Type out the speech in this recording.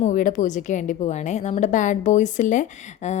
മൂവിയുടെ പൂജയ്ക്ക് വേണ്ടി പോവാണേ. നമ്മുടെ ബാഡ് ബോയ്സിലെ.